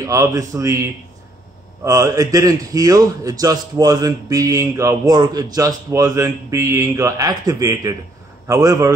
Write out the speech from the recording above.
Obviously, it didn't heal. It just wasn't being worked. It just wasn't being activated. However,